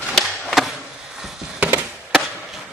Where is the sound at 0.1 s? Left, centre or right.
Centre.